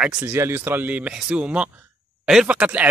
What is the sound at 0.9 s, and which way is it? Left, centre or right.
A man's voice, right.